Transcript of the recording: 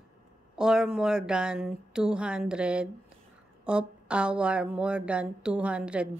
Or more than 200 of our more than 200.